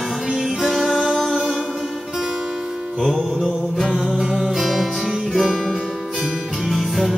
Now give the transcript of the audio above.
涙、この街が好きさ。